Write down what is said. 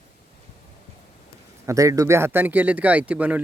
आता हे डुबे हाताने केलेत का आयती बनवले?